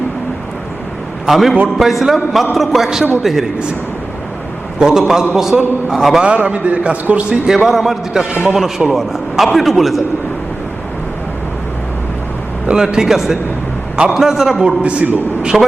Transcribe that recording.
আমি ভোট পাইছিলাম মাত্র কয়েকশো ভোটে হেরে গেছি। গত 5 বছর আবার আমি কাজ করছি, এবার আমার যেটার সম্ভাবনা 16 আনা, আপনি একটু বলে যান। তাহলে ঠিক আছে, আপনার যারা ভোট দিছিল সবাই।